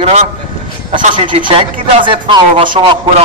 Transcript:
Ez sosincs itt senki, de azért felolvasom akkor.